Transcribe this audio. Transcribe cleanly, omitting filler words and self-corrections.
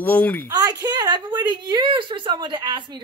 Baloney. I can't. I've been waiting years for someone to ask me to